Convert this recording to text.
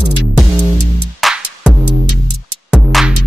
(no speech)